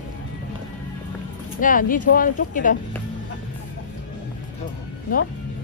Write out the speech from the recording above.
야, 네 좋아하는 조끼다. 너?